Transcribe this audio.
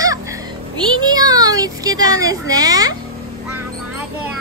ミニオンを見つけたんですね。